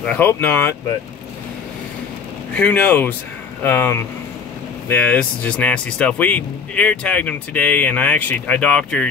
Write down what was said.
I hope not, but who knows? Yeah, this is just nasty stuff. We ear tagged them today, and I doctored.